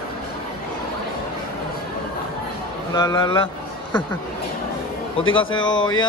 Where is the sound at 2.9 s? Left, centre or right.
Centre.